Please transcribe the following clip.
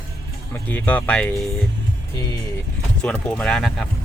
เมื่อกี้ก็ไป ที่สุวรรณภูมิมาแล้วนะครับ